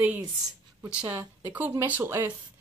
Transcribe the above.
These, which are, they're called Metal Earth.